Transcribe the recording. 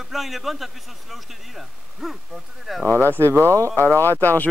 Le plan il est bon, t'appuies sur là où je t'ai dit là. Alors là c'est bon. Alors attends, je